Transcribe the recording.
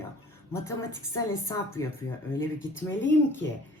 Matematiksel hesap yapıyor. Öyle bir gitmeliyim ki.